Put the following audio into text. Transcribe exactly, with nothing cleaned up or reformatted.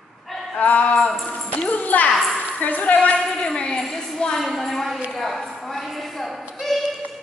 Oh, do left. Here's what I want you to do, Marianne. Just one, and then I want you to go. I want you to just go. Beep.